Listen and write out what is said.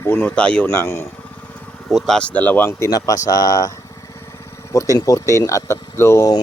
Buno tayo ng utas, dalawang tinapa sa 14-14 at tatlong